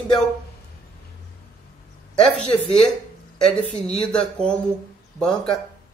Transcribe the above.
Imbel, FGV é definida como banca